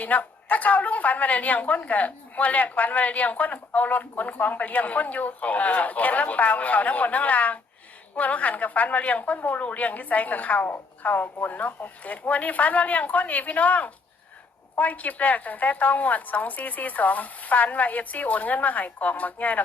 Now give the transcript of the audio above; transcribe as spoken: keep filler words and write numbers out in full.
เนาะถ้าเขาลุงฝันมาได้เลี้ยงคนก็งวดแรกฝันมาได้เลี้ยงคนเอารถขนของไปเลี้ยงคนอยู่เอ่อเขตลำปาวเขาทั้งบนทั้งล่าง งวดลงหันกับฝันมาเลี้ยงคนโบลูเลี้ยงที่ไสกับเขาเขาบนเนาะหกเจ็ดงวดนี้ฝันว่าเลี้ยงคนอีกพี่น้อง ปล่อยคลิปแรกตั้งแต่ต้องงวดสองสี่สี่สองฝันว่า FC โอนเงินมาให้กองบักใหญ่แล้ว